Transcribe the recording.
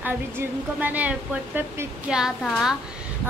अभी जिनको मैंने एयरपोर्ट पे पिक किया था।